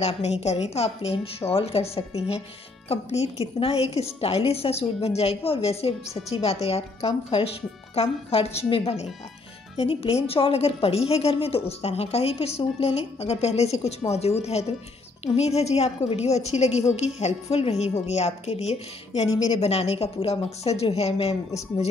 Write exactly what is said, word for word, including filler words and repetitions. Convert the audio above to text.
आप नहीं कर रही तो आप प्लेन शॉल कर सकती हैं। कंप्लीट कितना एक स्टाइलिश सा सूट बन जाएगा। और वैसे सच्ची बात है यार, कम खर्च कम खर्च में बनेगा। यानी प्लेन शॉल अगर पड़ी है घर में तो उस तरह का ही फिर सूट ले लें, अगर पहले से कुछ मौजूद है तो। उम्मीद है जी आपको वीडियो अच्छी लगी होगी, हेल्पफुल रही होगी आपके लिए। यानी मेरे बनाने का पूरा मकसद जो है, मैं उस मुझे।